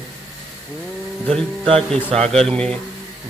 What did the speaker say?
दरिद्रता के सागर में।